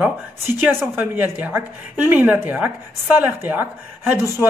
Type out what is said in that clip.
Situation familiale تاعك، المهنة تاعك، ال salaire تاعك، هادو.